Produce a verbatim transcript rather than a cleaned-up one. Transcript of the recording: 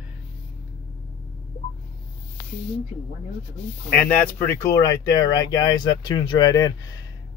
And that's pretty cool right there, right guys? That tunes right in.